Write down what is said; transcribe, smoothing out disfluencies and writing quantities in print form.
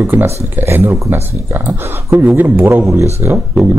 끝났으니까, N으로 끝났으니까. 그럼 여기는 뭐라고 부르겠어요? 여기는.